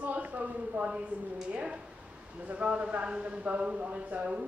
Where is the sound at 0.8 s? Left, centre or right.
Centre.